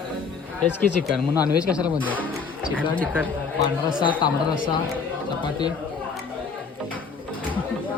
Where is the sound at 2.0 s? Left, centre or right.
Centre.